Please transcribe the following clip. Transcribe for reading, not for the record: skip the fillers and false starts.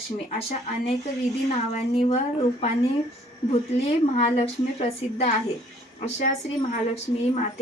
अशा अनेकविध नावांनी व रूपांनी भुतली महालक्ष्मी प्रसिद्ध आहे. अशा श्री महालक्ष्मी माते.